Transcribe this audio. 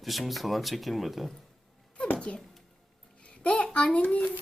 Dişimiz falan çekilmedi. Tabii ki. De anneniz.